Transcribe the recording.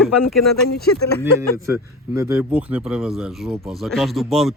Банки на День учителя. Ні, це не дай Бог не привезеш, жопа. За кожну банку.